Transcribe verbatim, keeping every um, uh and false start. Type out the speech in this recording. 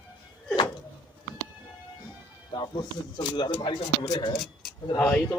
तो आप लोग से सबसे ज्यादा भारी काम हमरे है। हाँ, ये तो।